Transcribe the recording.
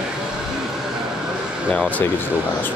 Now I'll take you to the last.